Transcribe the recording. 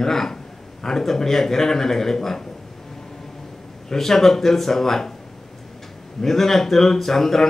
அடுத்தபடியாக கிரக நிலைகளை பார்ப்போம். ரிஷபத்தில் செவ்வாய், மிதுனத்தில் சந்திரன்.